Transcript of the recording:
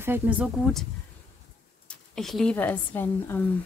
Gefällt mir so gut. Ich liebe es, wenn